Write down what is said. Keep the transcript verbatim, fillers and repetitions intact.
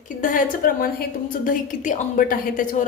की दह्याचं प्रमाण हे तुमचं दही किती आंबट आहे त्याच्यावर.